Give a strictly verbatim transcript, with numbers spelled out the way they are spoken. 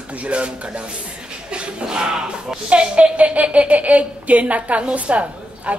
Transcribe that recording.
Toujours la même cadence. Eh, eh, eh, eh, eh, eh, eh, Genakanosa.